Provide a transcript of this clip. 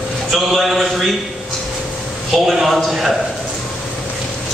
Fill in the blank number 3, holding on to heaven.